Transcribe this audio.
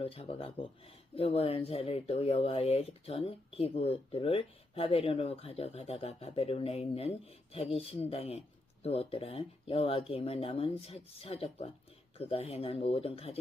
잡아가고 여호와의 또 여호와의 전 기구들을 바벨론으로 가져가다가 바벨론에 있는 자기 신당에 두었더라. 여호야김은 남은 사적과 그가 행한 모든 가진.